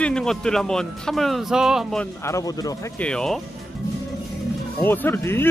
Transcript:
있는 것들을 한번 타면서 한번 알아보도록 할게요. 오, 새로 리뉴.